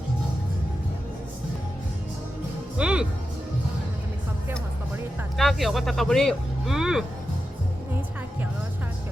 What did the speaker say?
อืม มันจะมีความเปรี้ยวของสตรอเบอรี่ตัด ชาเขียวกับสตรอเบอรี่ นี่ชาเขียวแล้วชาเขียว